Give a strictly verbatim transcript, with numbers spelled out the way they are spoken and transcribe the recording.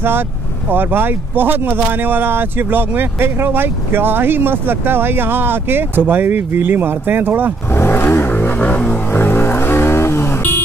साथ। और भाई बहुत मज़ा आने वाला आज के ब्लॉग में। देख रहे हो भाई क्या ही मस्त लगता है भाई यहाँ आके। तो भाई अभी व्हीली मारते हैं थोड़ा।